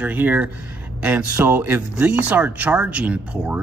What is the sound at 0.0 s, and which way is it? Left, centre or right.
Speech, centre.